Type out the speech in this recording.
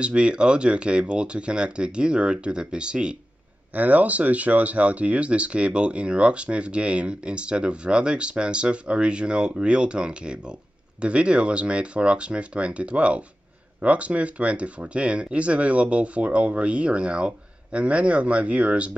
USB audio cable to connect a guitar to the PC. And also it shows how to use this cable in Rocksmith game instead of rather expensive original Realtone cable. The video was made for Rocksmith 2012. Rocksmith 2014 is available for over a year now, and many of my viewers